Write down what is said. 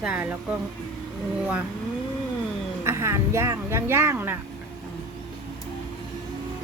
จ้าแล้วก็ งัว อาหารย่างย่างย่างน่ะ